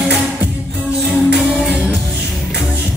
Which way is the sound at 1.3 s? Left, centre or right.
Centre.